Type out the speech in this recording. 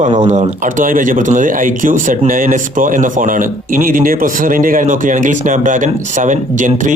വാങ്ങാവുന്നതാണ്. അടുത്തതായി പരിചയപ്പെടുത്തുന്നത് iQOO Z9s Pro എന്ന ഫോണാണ്. ഇനി ഇതിന്റെ പ്രൊസസറിന്റെ കാര്യം നോക്കുകയാണെങ്കിൽ Snapdragon 7 Gen 3.